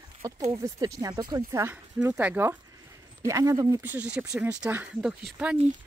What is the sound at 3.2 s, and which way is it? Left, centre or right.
Speech, right.